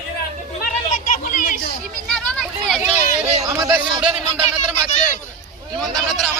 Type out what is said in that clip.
আমাদের স্টুডেন্ট ইমন দামনাথের মারছে, ইমন দামনাথের।